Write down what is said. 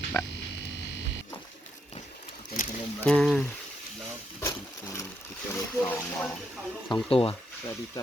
จ้า สองตัว สวัสดีจ้า